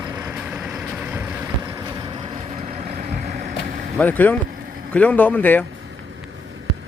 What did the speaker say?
맞아, 그 정도 하면 돼요.